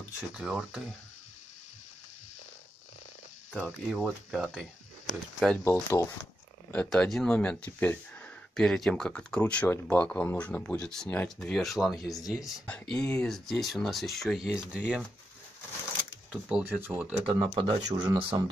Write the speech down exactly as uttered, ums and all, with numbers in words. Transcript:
Четвертый. Так, и вот пятый. То есть пять болтов. Это один момент. Теперь, перед тем, как откручивать бак, вам нужно будет снять две шланги здесь. И здесь у нас еще есть две. Тут получается вот, это на подачу уже на сам.